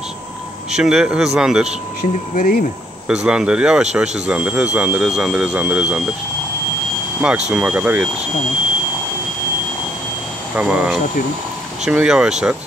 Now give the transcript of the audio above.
Şimdi hızlandır. Şimdi böyle iyi mi? Hızlandır. Yavaş yavaş hızlandır. Hızlandır, hızlandır, hızlandır, hızlandır. Maksimuma kadar getir. Tamam. Tamam. Yavaşlatıyorum. Şimdi yavaşlat.